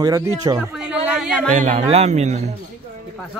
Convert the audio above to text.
Hubieras dicho. En la lámina.